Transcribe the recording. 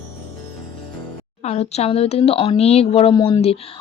আর হচ্ছে আমাদের বাড়িতে কিন্তু অনেক বড় মন্দির।